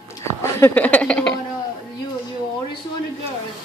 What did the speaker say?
You always want a girl.